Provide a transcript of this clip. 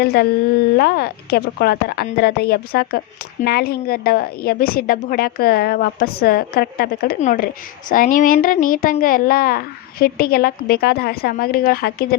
ಎಲ್ಲ ಕೆಬ್ರ್ಕೊಳತ್ತಾರ. ಅಂದ್ರೆ ಅದು ಎಬ್ಸಾಕ ಮ್ಯಾಲೆ ಹಿಂಗೆ ಎಬ್ಬಿಸಿ ಡಬ್ ಹೊಡ್ಯಾಕ ವಾಪಸ್ ಕರೆಕ್ಟ್ ಆಗ್ಬೇಕಲ್ರಿ ನೋಡಿರಿ. ಸೊ ನೀವೇನ್ರ ನೀಟಂಗೆ ಎಲ್ಲ ಹಿಟ್ಟಿಗೆಲ್ಲ ಬೇಕಾದ ಸಾಮಗ್ರಿಗಳು ಹಾಕಿದ್ರೆ.